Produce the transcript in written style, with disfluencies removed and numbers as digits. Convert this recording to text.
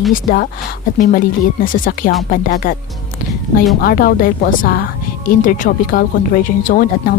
Mangingisda at may maliliit na sasakyang pandagat. Ngayong araw, dahil po sa Intertropical Convergence Zone at ng